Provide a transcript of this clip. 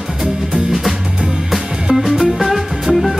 (no speech)